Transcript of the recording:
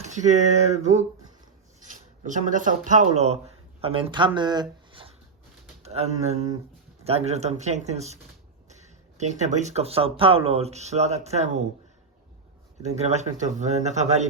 Był ruszamy do São Paulo. Pamiętamy także to piękne boisko w São Paulo 3 lata temu. Kiedy grywaliśmy to na faweli.